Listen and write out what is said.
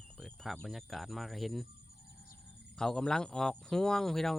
เปิดภาพบรรยากาศมาก็เห็น เขากำลังออกฮวงพี่น้อง